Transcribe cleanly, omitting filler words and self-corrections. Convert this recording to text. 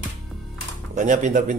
Pokoknya pintar-pintar.